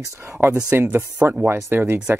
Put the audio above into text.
Are the same, the front wise, they are the exact